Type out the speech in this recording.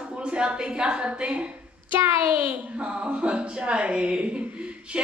School से आते ही क्या करते हैं? चाय। हाँ, चाय।